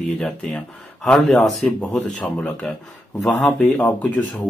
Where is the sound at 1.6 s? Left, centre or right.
Centre.